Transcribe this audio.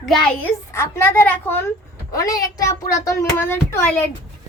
Guys, আপনাদের এখন অনেক একটা পুরাতন বিমানের টয়লেট।